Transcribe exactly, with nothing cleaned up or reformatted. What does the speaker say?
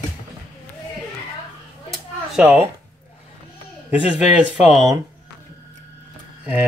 So, this is Vea's phone.